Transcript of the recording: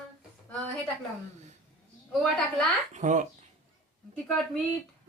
हे टाकलं, ओवा टाकला. हो. तिखट, मीठ.